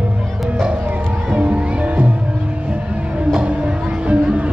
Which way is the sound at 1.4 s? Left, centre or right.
Right.